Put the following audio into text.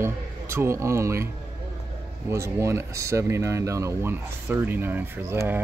Tool only was 179 down to 139 for that.